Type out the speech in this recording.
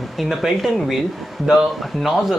In the Pelton wheel, the nozzle